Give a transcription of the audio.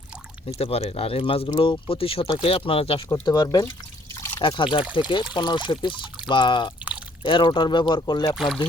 নিতে পারেন। আর এই মাছগুলো প্রতি শতকে আপনারা চাষ করতে পারবেন 1000 থেকে 1500 পিস, বা এয়ারোটার ব্যবহার করলে আপনার।